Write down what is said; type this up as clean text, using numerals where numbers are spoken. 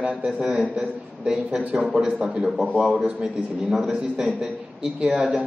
Antecedentes de infección por Staphylococcus aureus meticilino resistente y que hayan